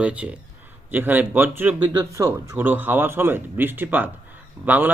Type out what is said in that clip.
রয়েছে, যেখানে বজ্র বিদ্যুৎ সহ ঝোড়ো হাওয়া সমেত বৃষ্টিপাত বাংলা।